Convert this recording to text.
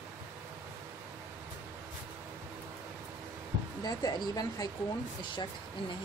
ده تقريبا هيكون الشكل النهائي.